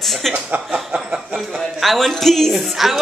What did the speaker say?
I want peace. I